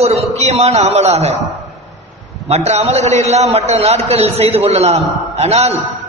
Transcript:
ஒரு முக்கியமான அமலாக, மற்ற அமல்களை எல்லாம் மற்ற நாட்களில் செய்து கொள்ளலாம், ஆனால்